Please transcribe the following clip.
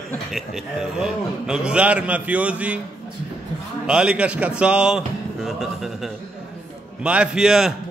Nugzar mafiosi, Ali Kashkatsao, mafia.